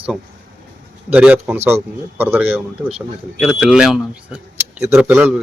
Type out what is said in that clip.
దర్యాప్తు కొనసాగుతుంది. ఫర్దర్గా ఏమైనా ఉంటే విషయాలు మీకు తెలియజేస్తాం. పిల్లలు ఏమన్నారు సార్? ఇద్దరు పిల్లలు.